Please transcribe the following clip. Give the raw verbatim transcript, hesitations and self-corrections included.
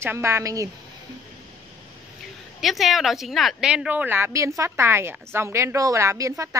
Trăm ba mươi nghìn. Tiếp theo đó chính là Dendro lá biên phát tài ạ. Dòng Dendro lá biên phát tài.